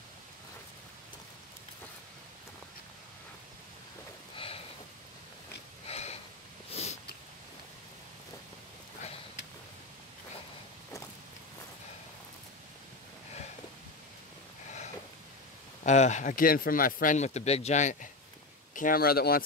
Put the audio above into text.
Again, from my friend with the big giant camera that wants